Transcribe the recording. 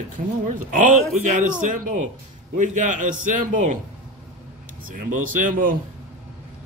Come on, where's it? Oh, we got a symbol. We got a symbol. Symbol, symbol.